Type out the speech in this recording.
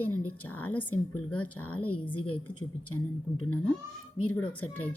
అండి, చాలా సింపుల్గా చాలా ఈజీగా అయితే చూపించాను అనుకుంటున్నాను. మీరు కూడా ఒకసారి ట్రై.